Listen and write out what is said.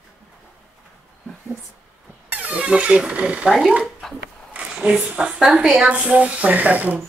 Es lo que es el baño. Es bastante amplio, cuenta con